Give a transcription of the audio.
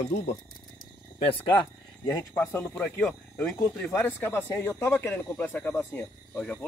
Anduba pescar e a gente passando por aqui, ó, eu encontrei várias cabacinhas e eu tava querendo comprar essa cabacinha. Ó, já vou